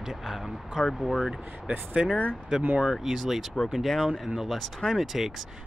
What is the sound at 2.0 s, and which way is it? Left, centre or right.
Speech, right.